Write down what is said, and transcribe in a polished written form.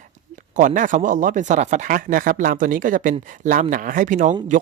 ก่อนหน้าคำว่าอัลลอฮ์เป็นสระฟัตฮะนะครับลามตัวนี้ก็จะเป็นลามหนาให้พี่น้องยก